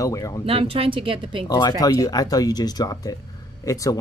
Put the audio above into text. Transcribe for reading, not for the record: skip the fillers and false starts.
Nowhere on the pink. No, I'm trying to get the pink Oh, I thought you just dropped it. It's a